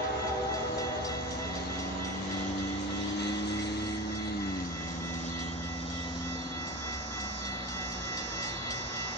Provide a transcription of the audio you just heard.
(no speech)